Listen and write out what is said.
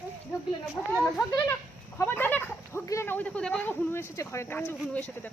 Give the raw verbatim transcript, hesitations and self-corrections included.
ঢোক গিলে না, ঢোক গিলে না, ঢোক গিলে না, খবরদার না, ঢোক গিলে না। ওই দেখো দেখো দেখো, হুনু এসেছে ঘরে, গাছে হুনু এসেছে দেখো।